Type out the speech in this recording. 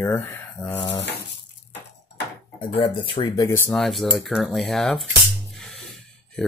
Here, I grabbed the three biggest knives that I currently have. Here.